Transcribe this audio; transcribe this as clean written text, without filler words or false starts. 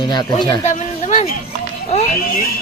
Uy, Natin siya. ang dami ng laman. Oh.